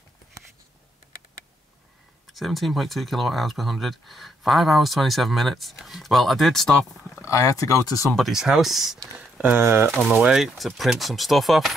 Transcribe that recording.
17.2 kilowatt hours per 100, 5 hours 27 minutes. Well, I did stop. I had to go to somebody's house on the way to print some stuff off.